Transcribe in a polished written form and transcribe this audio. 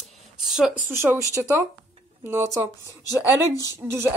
Słyszałyście to? No co? Że Erek.